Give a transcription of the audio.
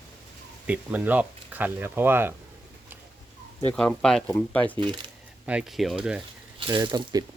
ติดมันรอบคันเลยครับเพราะว่า ด้วยความป้ายผมป้ายสีป้ายเขียวด้วยเลยต้องปิด